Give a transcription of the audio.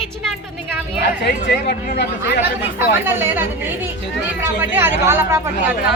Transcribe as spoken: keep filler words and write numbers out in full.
ఇచ్చిన అంటుంది ఇంకా ఆమె. చెయ్యి చెయ్యి పట్టుకున్నాడు అట్లా చెయ్యి అట్లా తీసుకో. సంబంధం లేదు, అది నీది, నీ ప్రాపర్టీ, అది వాళ్ళ ప్రాపర్టీ, అది.